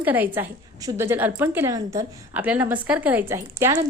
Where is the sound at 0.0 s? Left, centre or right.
Centre.